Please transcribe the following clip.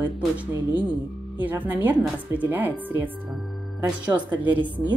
Точные линии и равномерно распределяет средства. Расческа для ресниц.